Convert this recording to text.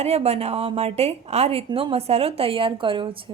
બનાવવા માટે આ રીતનો મસાલો તૈયાર કર્યો છે.